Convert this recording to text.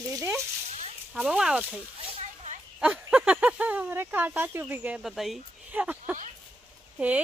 दीदी, हमहू आवत है। हमरे कांटा चुभी गए बताई। हे।